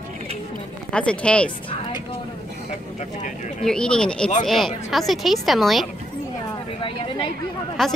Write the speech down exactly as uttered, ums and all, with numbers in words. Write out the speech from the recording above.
How's it taste? You're eating and it's it. How's it taste, Emily? How's it?